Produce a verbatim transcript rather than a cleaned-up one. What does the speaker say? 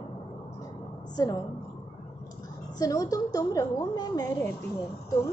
सुनो सुनो, तुम तुम रहो, मैं मैं रहती हूँ। तुम।